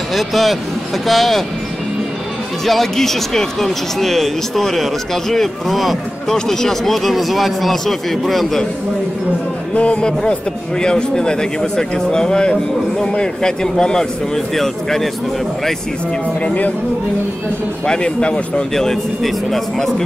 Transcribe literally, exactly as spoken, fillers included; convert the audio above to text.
Это такая идеологическая, в том числе, история. Расскажи про то, что сейчас модно называть философией бренда. Ну, мы просто, я уж не знаю, такие высокие слова, но мы хотим по максимуму сделать, конечно же, российский инструмент. Помимо того, что он делается здесь у нас в Москве.